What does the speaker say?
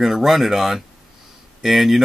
Going to run it on, and you